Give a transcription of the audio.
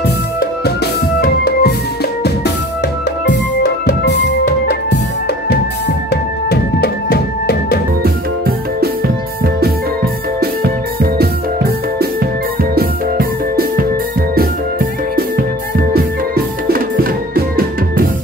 (no speech)